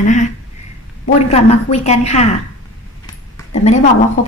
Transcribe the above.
นะคะ วนกลับมาคุยกันค่ะ แต่ไม่ได้บอกว่าคบ